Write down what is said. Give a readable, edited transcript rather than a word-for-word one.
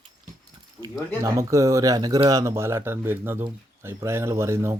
നമുക്ക് ഒരു അനുഗ്രഹമാണ് ബാലാട്ടൻ വരുന്നതും അഭിപ്രായങ്ങൾ പറയുന്നതും.